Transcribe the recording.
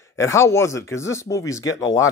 And how was it? Because this movie's getting a lot